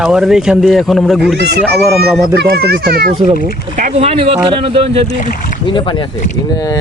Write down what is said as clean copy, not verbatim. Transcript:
টাওয়ারের এইখান দিয়ে এখন আমরা ঘুরতেছি, আবার আমরা আমাদের গন্তব্যস্থানে পৌঁছে যাবো। ইনে পানি আছে ইনে।